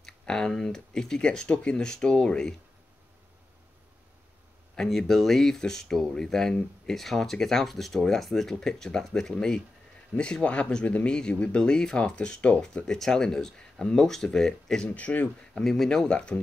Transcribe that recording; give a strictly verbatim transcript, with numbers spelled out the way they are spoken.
And if you get stuck in the story and you believe the story, then it's hard to get out of the story. That's the little picture, that's little me. And this is what happens with the media. We believe half the stuff that they're telling us, and most of it isn't true. I mean, we know that from